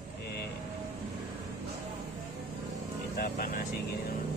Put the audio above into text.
Oke, kita panasi gini.